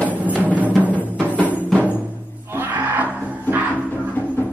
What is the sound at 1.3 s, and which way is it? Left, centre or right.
Music, left.